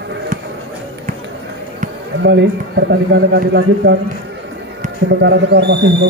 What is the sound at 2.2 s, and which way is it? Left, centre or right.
A man's voice, right.